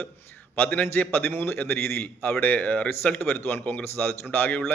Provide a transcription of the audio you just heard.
15-13 എന്ന രീതിയിൽ അവിടെ റിസൾട്ട് വരുത്തുവാൻ കോൺഗ്രസ് സാധിച്ചിട്ടുണ്ട്. ആകെയുള്ള